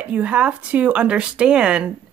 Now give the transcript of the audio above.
You have to understand